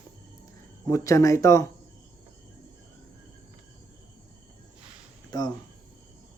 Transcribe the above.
Mutya na ito. Ito.